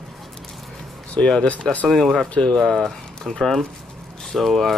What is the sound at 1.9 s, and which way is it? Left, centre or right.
Speech, centre.